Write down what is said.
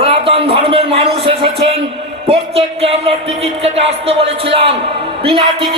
সনাতন ধর্মের মানুষ এসেছেন, প্রত্যেককে আমরা টিকিট কেটে আসতে বলেছিলাম, বিনা টিকিট।